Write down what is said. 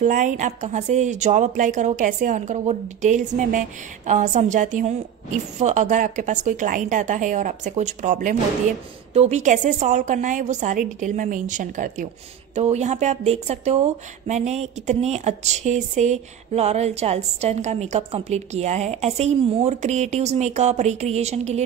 Offline आप कहाँ से जॉब अप्लाई करो, कैसे अर्न करो, वो डिटेल्स में मैं समझाती हूँ। इफ़ अगर आपके पास कोई क्लाइंट आता है और आपसे कुछ प्रॉब्लम होती है तो भी कैसे सॉल्व करना है वो सारी डिटेल मैं मेंशन करती हूँ। तो यहाँ पे आप देख सकते हो मैंने कितने अच्छे से लॉरल चार्ल्सटन का मेकअप कंप्लीट किया है। ऐसे ही मोर creatives makeup recreation के लिए।